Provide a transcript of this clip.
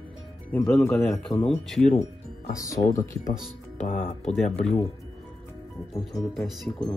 Lembrando, galera, que eu não tiro a solda aqui pra poder abrir o controle do PS5, não.